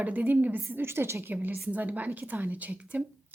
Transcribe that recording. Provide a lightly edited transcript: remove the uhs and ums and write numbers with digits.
Dediğim gibi siz 3 de çekebilirsiniz. Hadi ben 2 tane çektim.